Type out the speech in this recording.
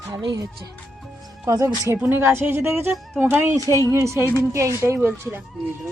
ভালোই হচ্ছে। কত সেপুনে গাছ হয়েছে দেখেছো? তোমাকে আমি সেই দিনকে এইটাই বলছিলাম।